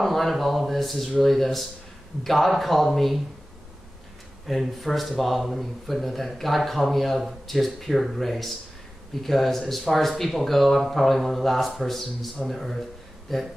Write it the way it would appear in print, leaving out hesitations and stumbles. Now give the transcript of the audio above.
Line of all of this is really this. God called me, and first of all, let me footnote that God called me out of just pure grace, because as far as people go, I'm probably one of the last persons on the earth that